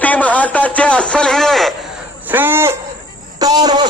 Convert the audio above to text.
महाटाचे अस्सल हिरे श्री तार.